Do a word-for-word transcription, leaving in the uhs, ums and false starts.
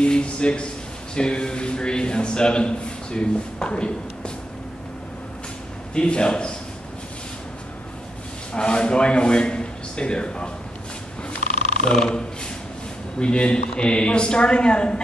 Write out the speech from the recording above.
Six, two, three, and seven, two, three. Details. Uh, going away, just stay there, Bob. So we did a. We're starting at an